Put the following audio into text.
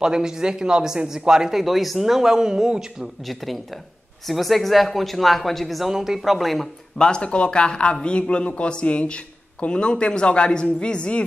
Podemos dizer que 942 não é um múltiplo de 30. Se você quiser continuar com a divisão, não tem problema. Basta colocar a vírgula no quociente. Como não temos algarismo visível